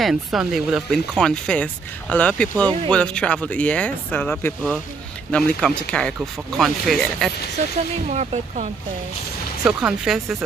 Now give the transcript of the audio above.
And Sunday would have been Cornfest. A lot of people would have traveled. Yes, a lot of people normally come to Carriacou for Cornfest. Yes. So tell me more about Cornfest. So Cornfest is